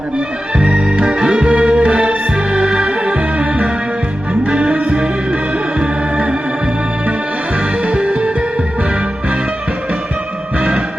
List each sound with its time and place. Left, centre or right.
0.5 s music: right
4.4 s music: right
5.8 s music: centre
7.8 s music: centre
10.6 s music: right